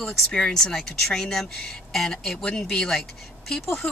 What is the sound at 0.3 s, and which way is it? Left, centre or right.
Speech, centre.